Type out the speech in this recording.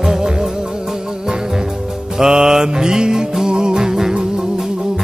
Amigo.